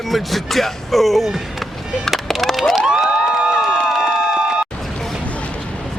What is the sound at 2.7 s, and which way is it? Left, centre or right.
Cheering, centre.